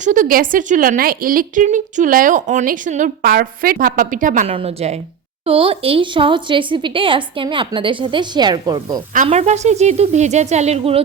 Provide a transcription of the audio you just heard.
শুধু গ্যাসের চুলা নয়, ইলেকট্রনিক চুলায়ও অনেক সুন্দর পারফেক্ট ভাপা পিঠা বানানো যায়। তো এই সহজ রেসিপিটাই আজকে আমি আপনাদের সাথে শেয়ার করব। আমার বাসায় যেহেতু ভেজা চালের গুঁড়ো